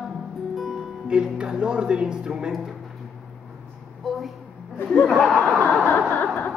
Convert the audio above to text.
El calor del instrumento. Uy.